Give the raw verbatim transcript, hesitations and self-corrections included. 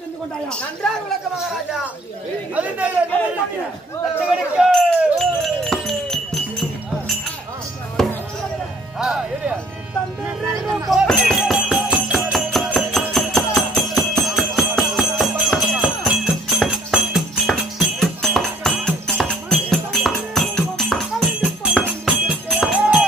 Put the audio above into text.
தெரிந்து கொண்டாயா? நன்றாக விளக்க மகாராஜா. அதை தவிர.